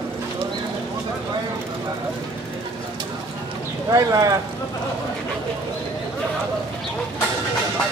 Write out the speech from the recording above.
Tráela.